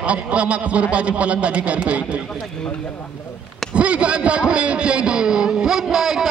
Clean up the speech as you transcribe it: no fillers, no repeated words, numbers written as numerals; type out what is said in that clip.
आक्रमक स्वरूपाची फलंदाजी करतोय. श्रीकांतचा पुढील चेंडू पुन्हा एकदा.